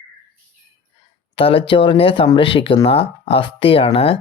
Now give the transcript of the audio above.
തലച്ചോറിനെ സംരക്ഷിക്കുന്ന അസ്ഥിയാണ്.